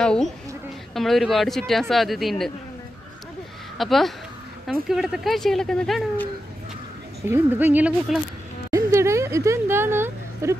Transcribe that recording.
ആവും, നമ്മൾ ഒരുപാട് ചുറ്റാൻ സാധ്യതയുണ്ട്. അപ്പോൾ നമുക്കിവിടുത്തെ കാഴ്ചകളൊക്കെ ഒന്ന് കാണാം. അയ്യോ, എന്ത് ഭംഗിയുള്ള പൂക്കളാ. ഇതെന്താണ്? ഒരു